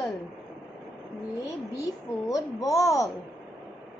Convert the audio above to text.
ये B for ball.